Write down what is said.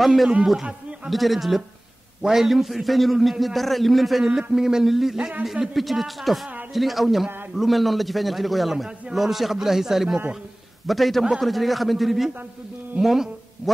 Bàmmeelu mbóot la di ca denc lépp, waaye lim feeñalul nit ñi dara, lim leen feeñal lépp mi ngi mel ni li picc di cof ci li aw ñam, lu mel noonu la ci feeñal ci li ko Yàlla may. Loolu Cheikh Abdoulahi Salim moo ko wax. Ba tey itam bokk na ci li nga xamante ni bii moom.